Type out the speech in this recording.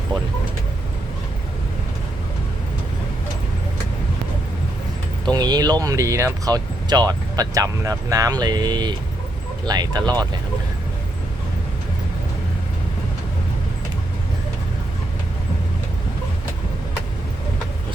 คน ตรงนี้ล่มดีนะครับ เขาจอดประจำนะครับ น้ำเลย ไหลตลอดเลยครับ